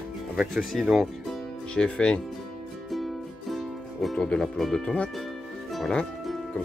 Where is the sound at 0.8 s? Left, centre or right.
Centre.